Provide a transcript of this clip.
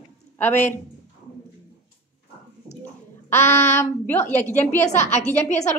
A ver. Ah, ¿vio? Y aquí ya empieza lo